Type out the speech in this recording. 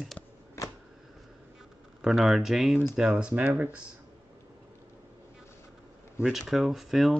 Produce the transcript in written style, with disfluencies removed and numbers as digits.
Bernard James, Dallas Mavericks. Richco Film,